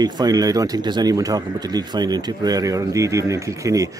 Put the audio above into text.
League final, I don't think there's anyone talking about the league final in Tipperary or indeed even in Kilkenny.